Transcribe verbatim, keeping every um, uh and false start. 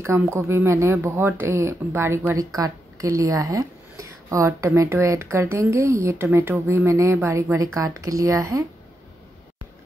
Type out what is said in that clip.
कम को भी मैंने बहुत बारीक बारीक काट के लिया है। और टमाटो ऐड कर देंगे। ये टमाटो भी मैंने बारीक बारीक काट के लिया है।